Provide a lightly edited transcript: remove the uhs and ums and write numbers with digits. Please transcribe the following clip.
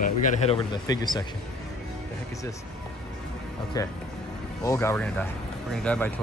We got to head over to the figure section. What the heck is this? Okay. Oh God, we're gonna die. We're gonna die by